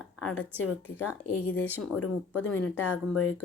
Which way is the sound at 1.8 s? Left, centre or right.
Left.